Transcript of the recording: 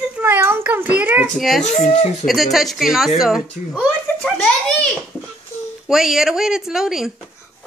It's my own computer. It's a touchscreen too. So it's a touchscreen also. Oh, it's a touchscreen. Wait, you gotta wait. It's loading.